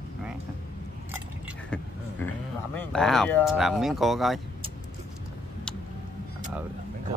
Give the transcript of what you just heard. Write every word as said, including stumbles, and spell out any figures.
Đã không? Làm miếng cua coi. Ừ.